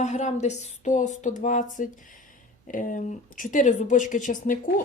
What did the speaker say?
Грам десь 100-120, 4 зубочки часнику.